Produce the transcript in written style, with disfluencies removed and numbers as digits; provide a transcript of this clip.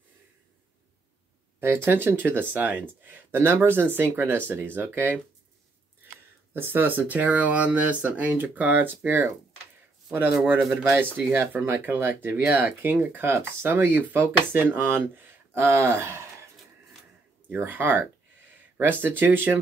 Pay attention to the signs, the numbers and synchronicities, okay? Let's throw some tarot on this, some angel cards, spirit. What other word of advice do you have for my collective? Yeah, King of Cups. Some of you focusing on your heart. Restitution.